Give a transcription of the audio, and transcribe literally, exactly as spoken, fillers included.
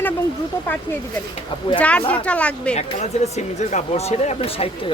এবং দ্রুত পাঠিয়ে দিবেন, যার যেটা লাগবে। এক কালার যেটা সেমিজের কাপড় সেটাই আপনার ষাট টাকা।